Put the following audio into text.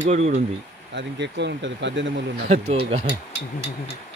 ఇంకోటి కూడా ఉంది, అది ఇంకెక్కువ ఉంటుంది, 18 ముళ్ళు ఉన్నట్టు. తోక.